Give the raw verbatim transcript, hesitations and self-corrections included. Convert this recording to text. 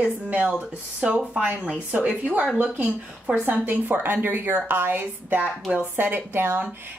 Is milled so finely. So if you are looking for something for under your eyes that will set it down.